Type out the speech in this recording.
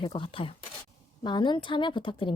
될 것 같아요. 많은 참여 부탁드립니다.